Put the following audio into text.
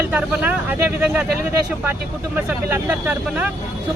తరపున, అదేవిధంగా తెలుగుదేశం పార్టీ కుటుంబ సభ్యులందరి తరపున.